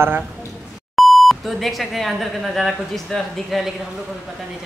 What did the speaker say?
तो देख सकते हैं अंदर का नज़ारा कुछ इस तरह से दिख रहा है, लेकिन हम लोग को भी पता नहीं।